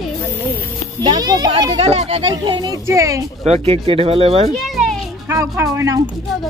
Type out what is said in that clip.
দেখো বাদ গেল, একা একাই খেয়ে নিচ্ছে। তো কেক কেটে ফেলো এবার। খাও খাও, নাও।